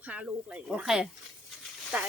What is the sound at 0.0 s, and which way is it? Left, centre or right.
Speech, right.